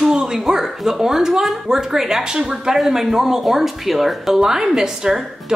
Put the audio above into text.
Work. The orange one worked great. It actually worked better than my normal orange peeler. The lime mister,